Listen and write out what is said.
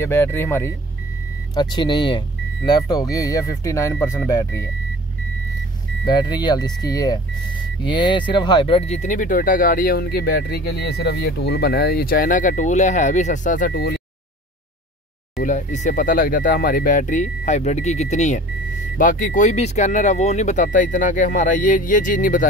ये बैटरी हमारी अच्छी नहीं है, लेफ्ट हो गई हुई है, 59% बैटरी है। बैटरी की हालत इसकी ये है। ये सिर्फ हाइब्रिड जितनी भी टोयोटा गाड़ी है उनकी बैटरी के लिए सिर्फ ये टूल बना है। ये चाइना का टूल है, है भी सस्ता सा टूल है। इससे पता लग जाता है हमारी बैटरी हाइब्रिड की कितनी है। बाकी कोई भी स्कैनर है वो नहीं बताता इतना कि हमारा ये चीज़ नहीं बता।